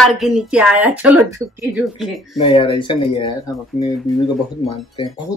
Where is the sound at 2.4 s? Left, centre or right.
Centre.